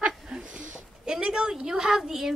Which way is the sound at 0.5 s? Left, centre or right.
Right.